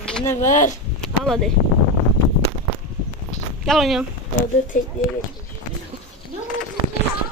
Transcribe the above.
Ne ver? Al hadi. Gel oynayalım. Ya dur, tekliğe geçmiş.